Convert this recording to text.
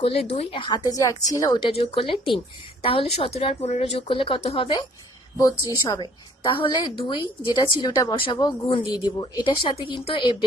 করলে 2, হাতে যে 1 ছিল ওইটা যোগ করলে 3। তাহলে 17 আর 15 যোগ করলে কত হবে? 32 হবে। তাহলে 2 যেটা ছিল ওটা বসাবো, গুণ দিয়ে দিব। এটার সাথে কিন্তু এই।